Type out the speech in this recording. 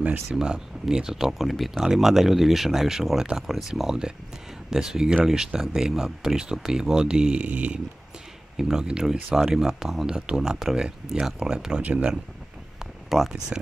Mestima nije to toliko ni bitno, ali mada ljudi više najviše vole tako recimo ovde gde su igrališta, gde ima pristup i vodi i mnogim drugim stvarima, pa onda tu naprave jako lep rođendan, plati se.